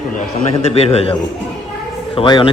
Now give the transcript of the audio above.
আমরা এখান থেকে বের হয়ে যাব। সবাই অনেক।